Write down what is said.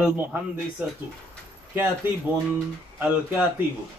Al-muhandisatu. Katibun, al-katibu.